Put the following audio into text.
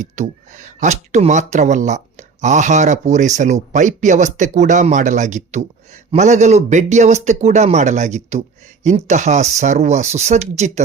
ಇತ್ತು. ಅಷ್ಟು ಮಾತ್ರವಲ್ಲ, ಆಹಾರ ಪೂರೈಸಲು ಪೈಪ್ ವ್ಯವಸ್ಥೆ ಕೂಡ ಮಾಡಲಾಗಿತ್ತು. ಮಲಗಲು ಬೆಡ್ ವ್ಯವಸ್ಥೆ ಕೂಡ ಮಾಡಲಾಗಿತ್ತು. ಇಂತಹ ಸರ್ವ ಸುಸಜ್ಜಿತ.